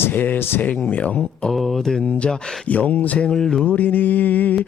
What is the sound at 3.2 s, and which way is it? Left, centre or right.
Music, centre.